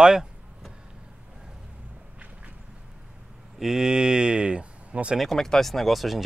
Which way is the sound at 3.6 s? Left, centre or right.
Centre.